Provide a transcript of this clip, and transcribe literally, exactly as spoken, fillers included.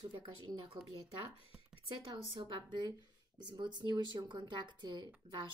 Lub jakaś inna kobieta. Chce ta osoba, by wzmocniły się kontakty Wasze.